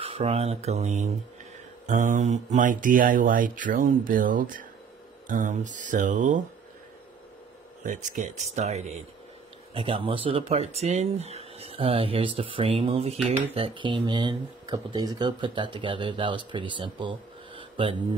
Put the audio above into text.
Chronicling my DIY drone build. So let's get started. I got most of the parts in. Here's the frame over here that came in a couple days ago. Put that together. That was pretty simple. But